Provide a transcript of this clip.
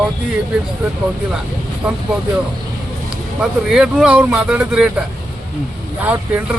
ಪಾವತಿ APMC ಪಾವತಿ ಇಲ್ಲ, ಸ್ವಂತ ಪಾವತಿ ಅವರು. ಮತ್ತು ರೇಟು ಅವ್ರು ಮಾತಾಡಿದ ರೇಟ್ ಯಾವ ಟೆಂಡರ್.